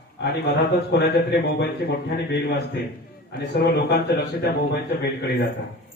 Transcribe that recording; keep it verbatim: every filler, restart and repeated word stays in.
आणि मधातच कोणाच्या तरी मोबाईलची मोठ्याने बेल वाजते आणि सर्व लोकांचं लक्ष त्या मोबाईलच्या बेलकडे जातं.